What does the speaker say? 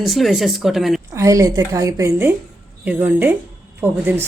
దినుసులు వేసేసుకోవటమే. ఆయిల్ అయితే కాగిపోయింది. ఇదిగోండి పోపు దినుసులు.